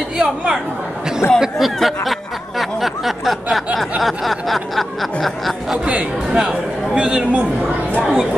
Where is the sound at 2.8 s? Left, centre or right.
Centre.